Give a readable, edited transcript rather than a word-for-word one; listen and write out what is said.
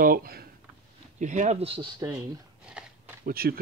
So you have the sustain, which you